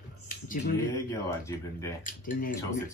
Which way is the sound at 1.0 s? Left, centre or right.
Centre.